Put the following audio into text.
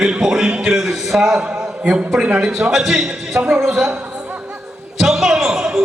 போல் இருக்கிறது. சார் எப்படி நடிச்சோம்? அச்சி. சம்பளம் எவ்வளவு சார்? சம்பளமா?